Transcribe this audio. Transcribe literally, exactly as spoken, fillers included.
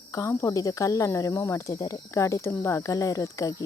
Compound ಇದು ಕಲ್ಲನ್ನು remove ಮಾಡ್ತಿದ್ದಾರೆ, ಗಾಡಿ ತುಂಬಾ ಅಗಲ ಇರೋದಕ್ಕಾಗಿ.